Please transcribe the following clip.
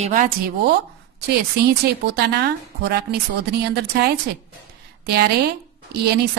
લેવા જેવો છે. સિંહ છે એ પોતાના ખોરાકની શોધની અંદર જાય છે ત્યારે એ એની